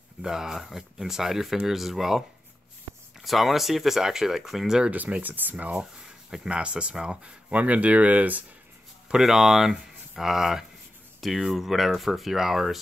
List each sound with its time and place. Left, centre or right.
0.2 s speech: centre
4.9 s speech: right
6.3 s speech: centre
9.1 s speech: centre